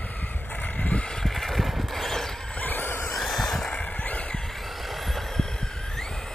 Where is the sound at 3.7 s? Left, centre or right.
Left.